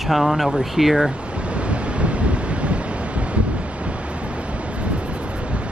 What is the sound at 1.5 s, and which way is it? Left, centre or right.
Waves, right.